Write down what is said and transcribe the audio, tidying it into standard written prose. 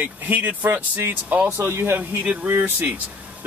Heated front seats. Also, you have heated rear seats.